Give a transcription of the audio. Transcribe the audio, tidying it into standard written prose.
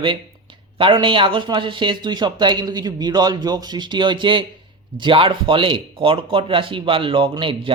কারণ এই আগস্ট মাসের শেষ 2 সপ্তাহে কিন্তু কিছু বিরল যোগ সৃষ্টি হয়েছে, যার ফলে কর্কট রাশি বা লগ্নের।